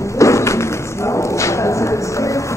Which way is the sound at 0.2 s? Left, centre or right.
Left.